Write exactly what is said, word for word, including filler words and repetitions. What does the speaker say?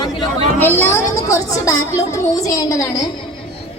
എല്ലാവരും ഒന്ന് കുറച്ച് ബാക്കിലോട്ട് മൂവ് ചെയ്യേണ്ടതാണ്.